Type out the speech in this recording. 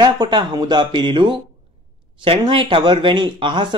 Terracotta හමුදා පිළිලු, Shanghai tower වැනි අහස.